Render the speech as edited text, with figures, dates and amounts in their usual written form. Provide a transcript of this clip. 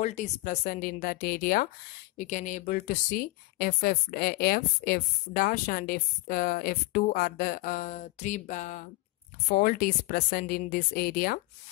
Is present in that area. You can able to see F, F, F, F dash and F, F2 are the three fault is present in this area.